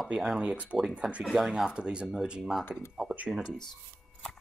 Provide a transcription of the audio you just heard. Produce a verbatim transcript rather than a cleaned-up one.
The only exporting country going after these emerging marketing opportunities.